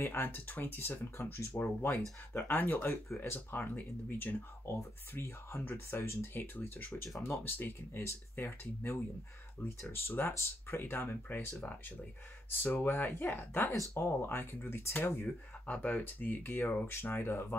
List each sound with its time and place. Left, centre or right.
0.0 s speech: left
1.3 s speech: left
4.7 s speech: left
12.7 s speech: left
15.2 s speech: left